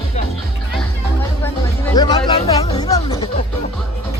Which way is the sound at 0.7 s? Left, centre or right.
Centre.